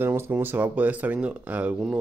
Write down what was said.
Tenemos cómo se va a poder estar viendo algunos.